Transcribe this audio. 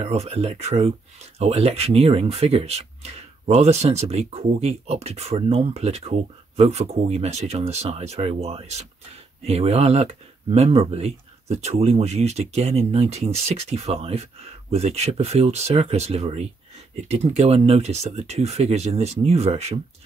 Of electioneering figures. Rather sensibly, Corgi opted for a non-political vote for Corgi message on the sides. Very wise. Here we are, look. Memorably, the tooling was used again in 1965 with a Chipperfield Circus livery. It didn't go unnoticed that the two figures in this new version,